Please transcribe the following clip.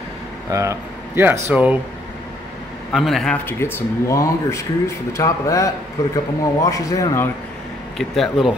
Yeah, so I'm gonna have to get some longer screws for the top of that, put a couple more washers in, and I'll get that little